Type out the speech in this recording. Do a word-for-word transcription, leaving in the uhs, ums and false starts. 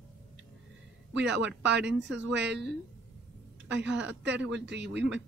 With our parents as well. I had a terrible dream with my